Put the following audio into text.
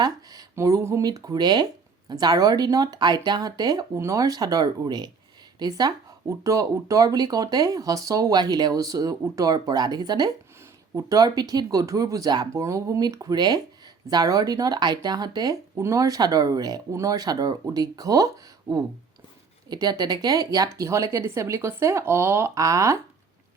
মৰুভূমিত ঘূৰে, জাৰৰ দিনত আইতাহঁতে ঊণৰ চাদৰ উৰে। দেখিছা, উটৰ বুলি কওঁতে হ্ৰস্ব উ আহিলে উটৰ পৰা, দেখিছানে? উটৰ পিঠিত গধুৰ বোজা, মৰুভূমিত ঘূৰে, জাৰৰ দিনত আইতাহঁতে ঊণৰ চাদৰ উৰে। ঊণৰ চাদৰ, দীৰ্ঘ উ। এতিয়া তেনেকৈ ইয়াত কিহলৈকে দিছে বুলি কৈছে? অ, আ।